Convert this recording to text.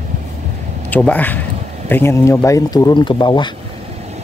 Coba ah, pengen nyobain turun ke bawah.